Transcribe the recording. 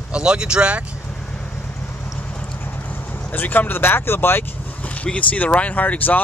A luggage rack. As we come to the back of the bike, we can see the Rinehart exhaust.